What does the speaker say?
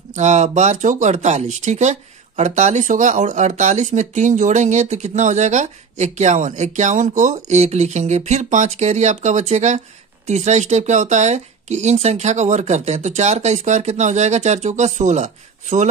12 चौक 48, ठीक है, 48 होगा और 48 में 3 जोड़ेंगे तो कितना हो जाएगा 51, 51 को 1 लिखेंगे, फिर 5 कैरी आपका बचेगा। तीसरा स्टेप क्या होता है कि इन संख्या का वर्ग करते हैं, तो 4 का स्क्वायर कितना हो जाएगा, 4 चौका 16, 16।